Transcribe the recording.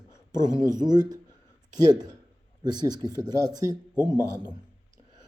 Прогнозують вкид Російської Федерації Оманом.